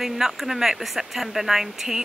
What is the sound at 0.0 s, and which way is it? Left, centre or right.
Speech, centre.